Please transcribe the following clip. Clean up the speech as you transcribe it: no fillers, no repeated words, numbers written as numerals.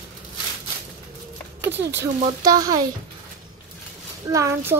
跟住全部都係爛咗。